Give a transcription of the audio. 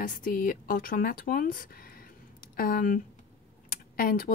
As the Ultramatte ones. And what